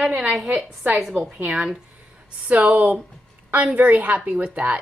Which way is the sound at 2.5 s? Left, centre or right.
Right.